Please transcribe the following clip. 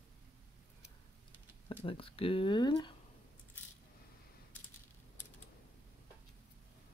That looks good.